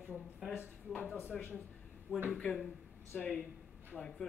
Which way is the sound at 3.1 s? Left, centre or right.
Left.